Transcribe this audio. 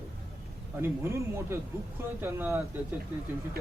आणि म्हणून मोठं दुःख त्यांना त्याच्या.